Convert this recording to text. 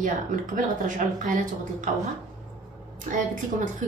من قبل، غترجعوا للقناة وغتلقاوها. قلت لكم هاد.